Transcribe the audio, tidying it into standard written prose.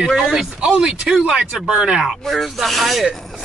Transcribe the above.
Only 2 lights are burnt out. Where's the Hyatt?